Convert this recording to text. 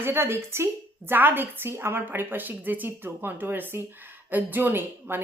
যেটা দেখছি, যা দেখছি আমার পারিপার্শ্বিক যে চিত্র কন্ট্রোভার্সি জোনে, মানে।